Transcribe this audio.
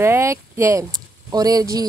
Orelha de